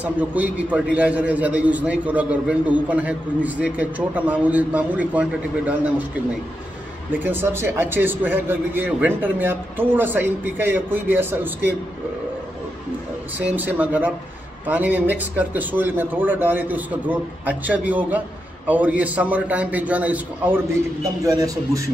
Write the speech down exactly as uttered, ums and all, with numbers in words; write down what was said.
समझो कोई भी फर्टिलाइज़र है ज़्यादा यूज़ नहीं करो। अगर विंडो ओपन है, कुछ नज़दीक है, छोटा मामूली मामूली क्वांटिटी पे डालना मुश्किल नहीं। लेकिन सबसे अच्छे इसको है अगर ये विंटर में आप थोड़ा सा N P के या कोई भी ऐसा उसके सेम सेम अगर आप पानी में मिक्स करके सोइल में थोड़ा डालें तो उसका ग्रोथ अच्छा भी होगा और ये समर टाइम पे जो है ना इसको और भी एकदम जो है ना ऐसा बुशी।